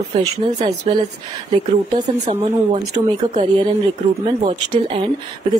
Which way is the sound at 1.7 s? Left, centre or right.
Right.